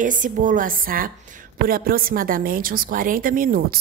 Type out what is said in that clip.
Esse bolo assar por aproximadamente uns 40 minutos.